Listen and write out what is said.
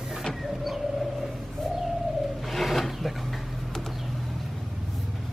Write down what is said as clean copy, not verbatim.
ଦେଖ।